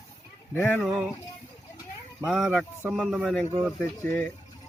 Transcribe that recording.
నేను మా రక్త సంబంధమైన ఇంకొకరు తెచ్చి.